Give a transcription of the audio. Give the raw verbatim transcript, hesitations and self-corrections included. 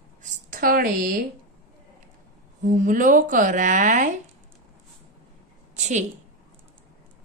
સ્થળે હુમલો કરાય છે.